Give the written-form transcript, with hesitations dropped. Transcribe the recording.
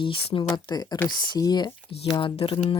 Здійснювати Росія ядерне.